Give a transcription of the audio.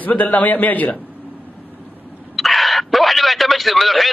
Isbeddel miyaa jira? Ma wax dhibaata ma jirto, madaxweyne.